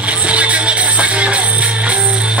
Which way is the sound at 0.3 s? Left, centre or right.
Right.